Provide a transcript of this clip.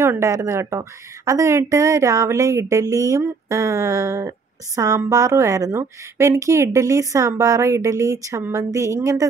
ഉണ്ടായിരുന്നു കേട്ടോ. അത് കഴിഞ്ഞിട്ട് രാവിലെ ഇഡലിയും സാമ്പാറും ആയിരുന്നു. അപ്പോൾ എനിക്ക് ഇഡലി സാമ്പാർ, ഇഡലി ചമ്മന്തി ഇങ്ങനത്തെ.